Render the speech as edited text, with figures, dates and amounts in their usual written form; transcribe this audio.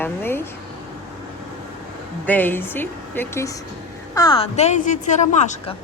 Дейзі якийсь. А, Дейзі — це ромашка.